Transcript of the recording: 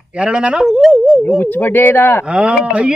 ಯಾರು ನಾನು? ಹುಚ್ಚ ಬಡ್ಡಿ ಇದ.